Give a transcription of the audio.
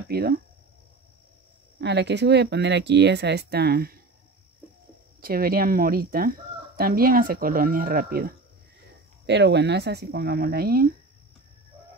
Rápido. A la que sí voy a poner aquí es a esta Echeveria morita. También hace colonias rápido. Pero bueno, esa sí pongámosla ahí.